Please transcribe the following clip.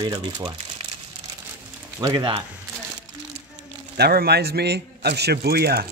Before. Look at that. That reminds me of Shibuya.